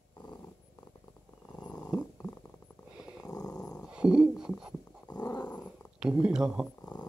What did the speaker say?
Ja.